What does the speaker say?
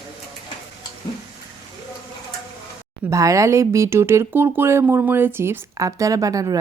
Viral এই বিটরুটের Kurkure মুড়মুড়ে chips আপনারা বানানোর।